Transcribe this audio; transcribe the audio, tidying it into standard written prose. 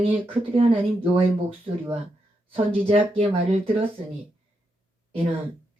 그들의 하나님 여호와의 목소리와 선지자 학개의 말을 들었으니 이는.